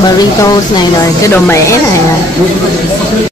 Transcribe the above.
Burritos này rồi cái đồ mễ này.